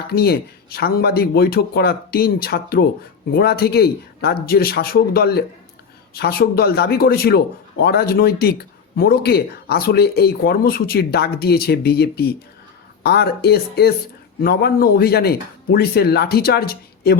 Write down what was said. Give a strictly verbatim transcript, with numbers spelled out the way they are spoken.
নিয়ে সাংবাদিক বৈঠক করা তিন ছাত্র। গোড়া থেকেই রাজ্যের শাসক দল শাসক দল দাবি করেছিল অরাজনৈতিক মোড়কে আসলে এই কর্মসূচির ডাক দিয়েছে বিজেপি। আর এস এস নবান্ন অভিযানে পুলিশের লাঠিচার্জ এবং।